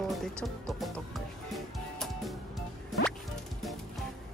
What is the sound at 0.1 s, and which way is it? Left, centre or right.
Music, centre.